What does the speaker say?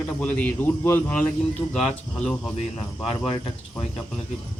একটা বলে দিই, রুট বল ভাঙলে কিন্তু গাছ ভালো হবে না। বারবার এটা সবাইকে আপনাদেরকে।